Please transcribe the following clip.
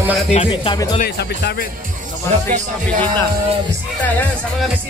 Mga TV. Sabit-sabit ulit, sabit-sabit. Dumarating yung mga bisita. Bisita, yan. Sa mga bisita.